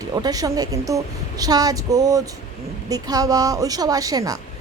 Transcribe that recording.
ওটার সঙ্গে কিন্তু সাজগোজ, দেখাওয়া ওইসব আসে না।